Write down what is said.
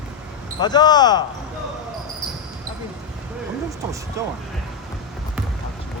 가자. 3점 슛하고 진짜 많네.